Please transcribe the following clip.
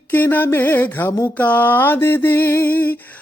చిక్కిన మేఘము కాదిది.